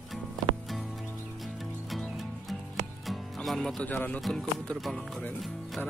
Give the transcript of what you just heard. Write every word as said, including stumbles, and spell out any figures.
আমার মতো যারা নতুন কবুতর পালন করেন তারা।